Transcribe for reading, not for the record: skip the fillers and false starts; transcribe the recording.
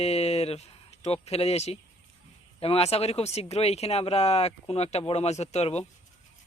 টোপ ফেলে দিয়েছি এবং আশা করি খুব শীঘ্রই এইখানে আমরা কোনো একটা বড় মাছ ধরতে পারবো।